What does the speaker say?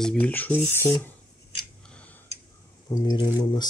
Збільшується. Поміряємо на.